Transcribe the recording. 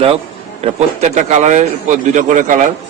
এটা প্রত্যেকটা কালারের দুইটা করে কালার।